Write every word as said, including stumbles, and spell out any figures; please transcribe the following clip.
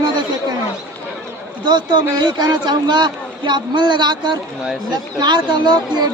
से हैं। दोस्तों मैं यही कहना चाहूँगा कि आप मन लगाकर प्यार कर लो कि।